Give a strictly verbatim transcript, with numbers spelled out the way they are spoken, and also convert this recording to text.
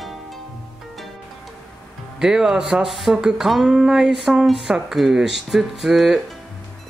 では早速館内散策しつつ。